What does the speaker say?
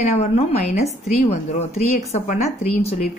என்ன வரணும்? -3 வந்துடும். 3x பண்ணால் 3ன்னு சொல்லியிருக்கு.